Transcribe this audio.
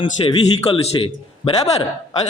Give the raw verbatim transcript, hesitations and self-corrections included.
છે, વ્હીકલ છે, બરાબર?